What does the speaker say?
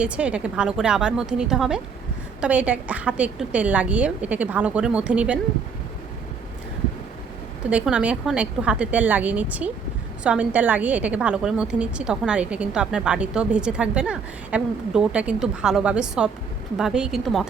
এটাকে ভালো করে আবার মথে নিতে হবে। তবে এটা হাতে একটু তেল লাগিয়ে এটাকে ভালো করে মথে নেবেন। তো দেখুন, আমি এখন একটু হাতে তেল লাগিয়ে নিচ্ছি। সয়াবিন তেল লাগিয়ে এটাকে ভালো করে মথে নিচ্ছি। তখন আর এটা কিন্তু আপনার বাড়িতেও ভেজে থাকবে না এবং ডোটা কিন্তু ভালোভাবে সফটভাবেই কিন্তু মথা।